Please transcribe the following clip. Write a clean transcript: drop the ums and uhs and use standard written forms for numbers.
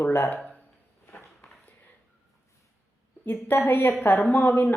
உள்ளார். இத்தகைய கர்மாவின்